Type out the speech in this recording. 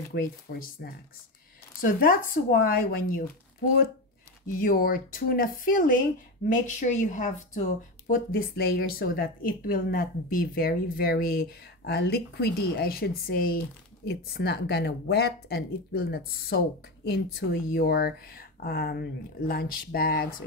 Great for snacks. So that's why when you put your tuna filling, make sure you have to put this layer so that it will not be very, very liquidy, I should say. It's not gonna wet and it will not soak into your lunch bags.